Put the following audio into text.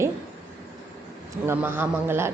ఇంకా మహామంగళ.